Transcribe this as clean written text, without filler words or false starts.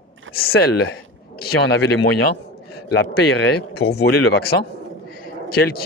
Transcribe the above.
Celles qui en avaient les moyens la paieraient pour voler le vaccin, quel